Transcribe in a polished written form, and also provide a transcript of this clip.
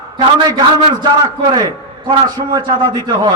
কারণ এই গার্মেন্টস যারা করে, করার সময় চাঁদা দিতে হয়।